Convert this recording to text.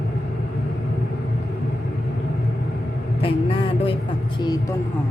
แต่งหน้าด้วยผักชีต้นหอม